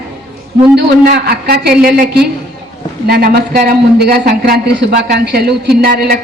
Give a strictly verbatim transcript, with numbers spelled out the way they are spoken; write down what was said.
ముందు ఉన్న అక్క చెల్లెళ్ళకి నా నమస్కారం. ముందుగా సంక్రాంతి శుభాకాంక్షలు చిన్నారులకు.